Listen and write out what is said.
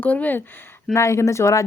করবে না এখানে চড়া।